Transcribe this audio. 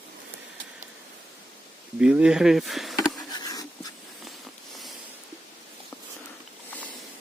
Білий гриб.